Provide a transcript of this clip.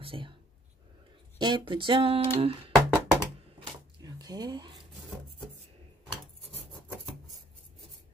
보세요. 예쁘죠? 이렇게.